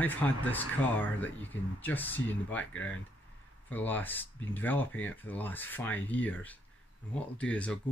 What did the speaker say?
I've had this car that you can just see in the background for the last, been developing it for the last 5 years. And what I'll do is I'll go